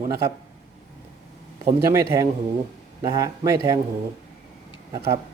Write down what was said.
นะครับ ผมจะไม่แทงหูนะฮะไม่แทงหู นะครับ